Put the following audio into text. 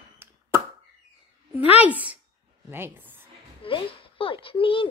Nice. Nice. This foot needs.